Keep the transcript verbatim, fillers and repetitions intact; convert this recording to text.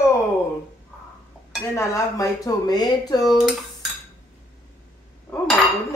Oh, then I love my tomatoes. Oh my goodness.